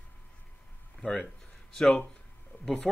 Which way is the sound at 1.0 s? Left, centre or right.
Left.